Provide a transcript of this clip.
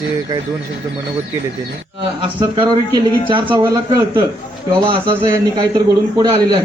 ते काही दोन शब्द मनोगत केले त्यांनी. असं सत्कार वगैरे केले की चार चौघाला कळतं की बाबा असं असं यांनी काहीतरी घडून पुढे आलेले आहे.